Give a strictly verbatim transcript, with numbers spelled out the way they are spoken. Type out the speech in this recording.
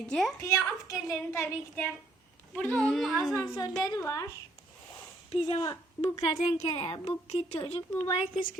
Pijama askerlerin tabii ki de. Burada onun asansörleri var. Pijama, bu kertenkele, bu kid çocuk, bu baykuş.